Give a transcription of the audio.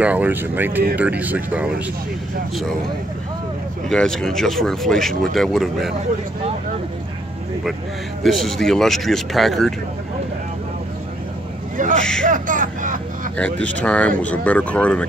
Dollars and $1936. So you guys can adjust for inflation what that would have been. But this is the illustrious Packard, which at this time was a better car than a